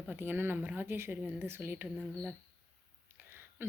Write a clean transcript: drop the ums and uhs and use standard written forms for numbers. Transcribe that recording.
பார்த்திங்கன்னா நம்ம ராஜேஸ்வரி வந்து சொல்லிட்டு இருந்தாங்கல்ல.